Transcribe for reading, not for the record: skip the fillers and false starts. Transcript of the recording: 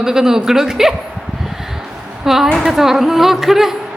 ഒക്കെ നോക്കണൊക്കെ, വായൊക്കെ തുറന്ന് നോക്കണേ.